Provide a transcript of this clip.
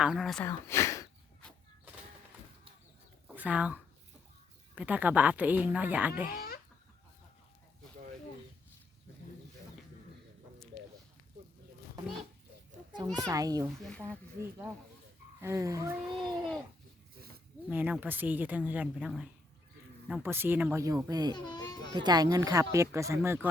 เอาเนาะละสาว สาว ไปตากระบาบตัวเองเนาะอยากเด้ สงสัยอยู่ เออ แม่น้องปอซีอยู่เทิงเฮือนพี่น้องเอ้ย น้องปอซีน่ะบ่อยู่ไปจ่ายเงินค่าเป็ดว่าซั่นมื้อก่อน